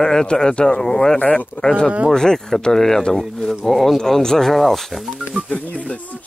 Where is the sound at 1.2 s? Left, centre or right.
Left.